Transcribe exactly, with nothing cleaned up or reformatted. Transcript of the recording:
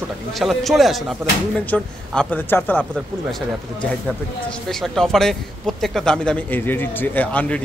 টাকা। ইনশাল্লাহ চলে আসুন আপনাদের নূর ম্যানশন, আপনাদের চারতলা, আপনাদের পূর্ণিমা শাড়ি, আপনাদের জাহিদ ভাই আপনাদের স্পেশাল একটা অফারে প্রত্যেকটা দামি দামি এই রেডি আনরেডি।